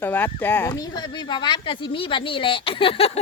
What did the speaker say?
ประวัติจ้า บ่มีเคยมีประวัติก็สิมีบัดนี้แหละ